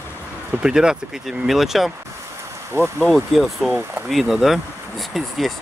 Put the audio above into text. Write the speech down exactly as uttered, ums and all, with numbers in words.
Придираться к этим мелочам. Вот новый Kia Soul. Видно, да? Здесь.